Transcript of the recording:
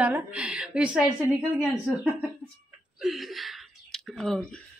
इस साइड से निकल गया अंशु। और।